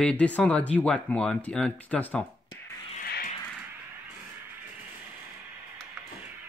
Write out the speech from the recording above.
Vais descendre à 10 watts, moi, un petit instant.